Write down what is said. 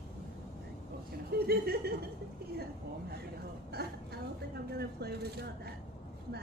Well, can I help you? Yeah. Well, I'm happy to help. I don't think I'm gonna play without that.